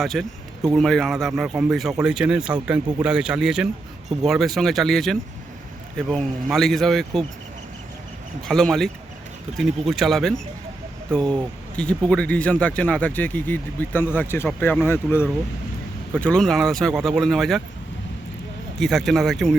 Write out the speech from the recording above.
আছেন পুকুর মালিক রানাদা, আপনারা কম বেশি সকলেই চেনেন। সাউথ ট্যাঙ্ক পুকুর আগে চালিয়েছেন, খুব গর্বের সঙ্গে চালিয়েছেন এবং মালিক হিসাবে খুব ভালো মালিক। তো তিনি পুকুর চালাবেন। তো কী কী পুকুরের ডিসিশন থাকছে না থাকছে, কী কী বৃত্তান্ত থাকছে, সবটাই আপনার সাথে তুলে ধরবো। তো চলুন রানাদার সঙ্গে কথা বলে নেওয়া যাক, কী থাকছে না থাকছে উনি।